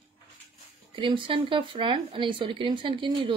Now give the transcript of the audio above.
crimson का front नहीं, sorry crimson की नहीं,